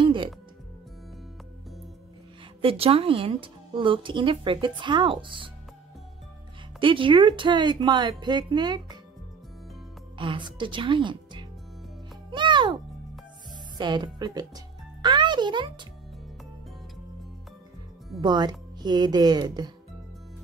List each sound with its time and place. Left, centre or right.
0.0 s music: centre
2.6 s speech: right
6.8 s speech: centre
10.1 s a woman's voice: centre
12.3 s music: centre
13.7 s a child's voice: centre
18.2 s speech: centre